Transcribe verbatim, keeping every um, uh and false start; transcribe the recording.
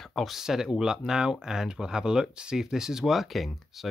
I'll set it all up now and we'll have a look to see if this is working. So